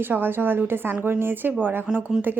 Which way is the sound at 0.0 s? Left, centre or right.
Right.